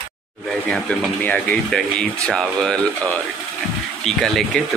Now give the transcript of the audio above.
Guys यहाँ पे mummy आ गई दही चावल और टीका लेके। तो।